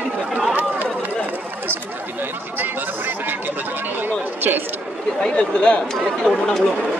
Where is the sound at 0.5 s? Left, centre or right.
Right.